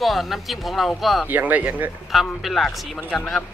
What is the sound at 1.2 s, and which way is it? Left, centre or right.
Speech, right.